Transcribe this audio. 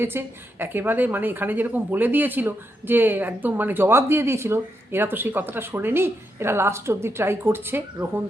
হয়েছে একেবারে, মানে এখানে যেরকম বলে দিয়েছিল যে একদম মানে জবাব দিয়ে দিয়েছিল, এরা তো সেই কথাটা শোনেনি, এরা লাস্ট অবধি ট্রাই করছে। রোহন।